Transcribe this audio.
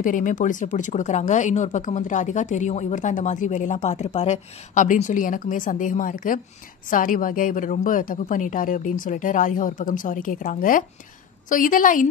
பேரையுமே போலீஸில் பிடிச்சி கொடுக்குறாங்க. இன்னொரு பக்கம் வந்து ராதிகா தெரியும் இவர் தான் இந்த மாதிரி வேலையெல்லாம் பார்த்துருப்பாரு அப்படின்னு சொல்லி எனக்குமே சந்தேகமாக இருக்குது, சாரி பாக்யா இவர் ரொம்ப தப்பு பண்ணிட்டாரு அப்படின்னு சொல்லிட்டு ராதிகா ஒரு பக்கம் சாரி கேட்குறாங்க. ஸோ இதெல்லாம்.